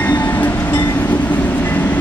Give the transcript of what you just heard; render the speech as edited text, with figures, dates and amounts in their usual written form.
(no speech)